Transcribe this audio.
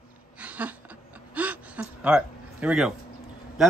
All right, here we go. That